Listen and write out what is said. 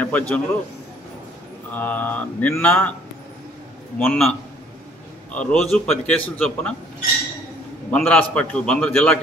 నేపథ్యంలో నిన్న మొన్న రోజు 10 కేసులు చొప్పున బందర్ హాస్పిటల్, బందర్ జిల్లా.